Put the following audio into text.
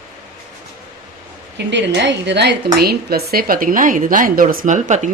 கிண்டிடுங்க. இதுதான் இதுக்கு மெயின் ப்ளஸ்ஸே பார்த்தீங்கன்னா இதுதான். இதோட ஸ்மெல் பார்த்தீங்கன்னா.